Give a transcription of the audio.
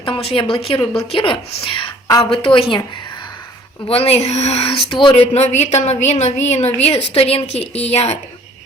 Тому що я блокирую, блокирую, а в итоге вони створюють нові та нові, нові, нові сторінки, і я.